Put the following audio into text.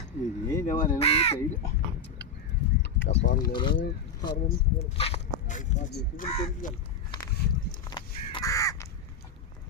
ഇനി പറയുന്നത് കയ്യില്ല. അപ്പൊ അങ്ങനെ പറഞ്ഞു.